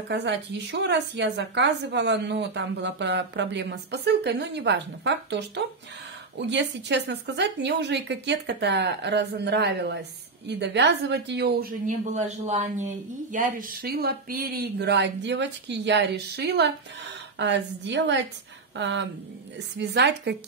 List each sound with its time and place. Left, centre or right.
0.1 s speech: right